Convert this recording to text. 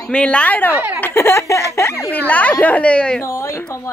Milagro. Milagro, le digo yo. No, y como